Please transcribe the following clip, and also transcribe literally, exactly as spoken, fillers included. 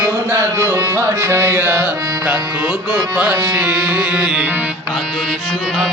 না গো ফাঁসাইয়া, তাকো গো পাশে, আদর।